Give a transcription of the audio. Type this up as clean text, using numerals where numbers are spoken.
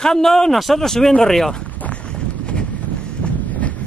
Bajando, nosotros subiendo río.